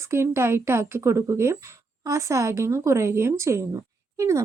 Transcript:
Skin ടൈറ്റാക്കി കൊടുക്കുകയും ആ sagging കുറയുകയും ചെയ്യുന്നു. ഇനി.